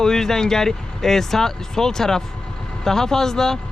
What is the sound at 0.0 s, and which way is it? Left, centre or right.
Speech, centre.